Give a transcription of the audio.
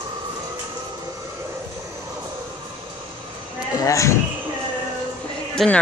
Yeah. Didn't.